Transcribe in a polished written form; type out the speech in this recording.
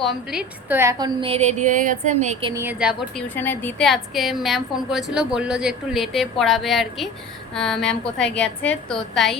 Complete. তো এখন মেয়ে রেডি হয়ে গেছে, মেয়েকে নিয়ে যাব টিউশনে দিতে। আজকে ম্যাম ফোন করেছিল, বললো যে একটু লেটে পড়াবে আর কি, ম্যাম কোথায় গেছে, তো তাই।